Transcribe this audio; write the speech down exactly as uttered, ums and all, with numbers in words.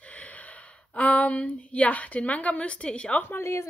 Ähm, ja, den Manga müsste ich auch mal lesen.